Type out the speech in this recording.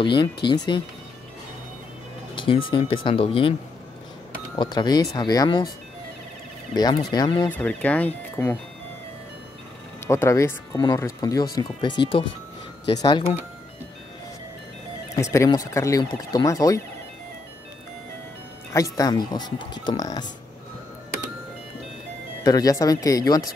Bien, 15. 15, empezando bien. Otra vez, veamos. Veamos, veamos, a ver qué hay. Cómo. Otra vez, cómo nos respondió, 5 pesitos. Ya es algo. Esperemos sacarle un poquito más hoy. Ahí está, amigos, un poquito más. Pero ya saben que yo antes